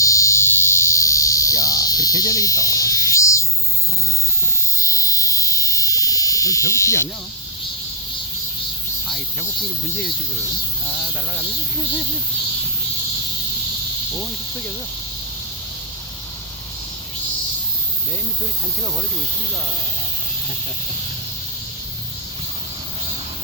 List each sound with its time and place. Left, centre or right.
0.0 s cricket: left
4.4 s frog: left